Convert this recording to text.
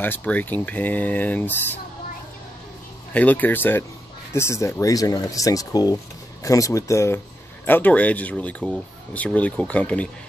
Glass breaking pins. Hey, look, there's that. This is that razor knife. This thing's cool. Comes with the Outdoor Edge is really cool. It's a really cool company.